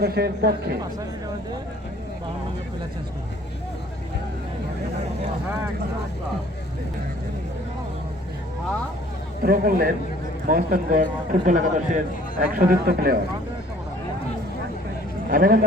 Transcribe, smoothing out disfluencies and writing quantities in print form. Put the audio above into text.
পক্ষে। থ্রো করলেন মহাস্থানগড় ফুটবল একাদশের এক সতীর্থ প্লেয়ার। আবারও।